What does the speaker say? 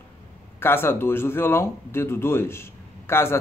Casa 2 do violão, dedo 2. Casa